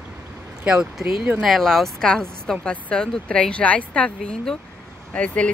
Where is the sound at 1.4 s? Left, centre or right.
Centre.